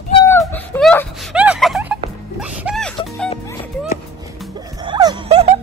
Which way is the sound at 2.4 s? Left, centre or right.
Centre.